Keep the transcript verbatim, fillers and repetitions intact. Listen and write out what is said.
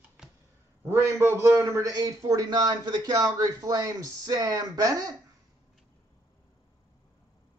Rainbow Blue number to eight forty-nine for the Calgary Flames, Sam Bennett.